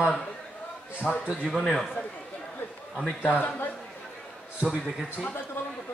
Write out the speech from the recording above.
আমার ছাত্র জীবনেও আমি তার ছবি দেখেছি।